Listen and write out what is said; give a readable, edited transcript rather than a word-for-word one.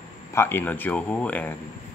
Park in a Johor and